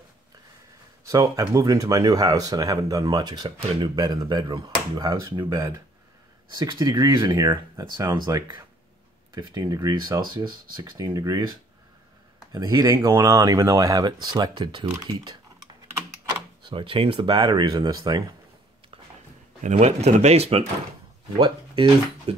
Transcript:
So I've moved into my new house, and I haven't done much except put a new bed in the bedroom. New house, new bed. 60 degrees in here. That sounds like 15 degrees Celsius, 16 degrees. And the heat ain't going on, even though I have it selected to heat. So I changed the batteries in this thing, and I went into the basement. What is the